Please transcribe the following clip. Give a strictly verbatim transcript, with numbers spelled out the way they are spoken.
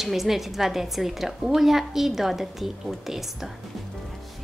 Ćemo izmeriti dva decilitra ulja i dodati u testo.